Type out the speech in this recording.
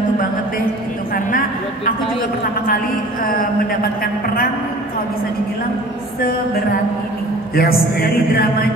Banget deh gitu, karena aku juga pertama kali mendapatkan peran kalau bisa dibilang seberat ini. Yes. Dari drama.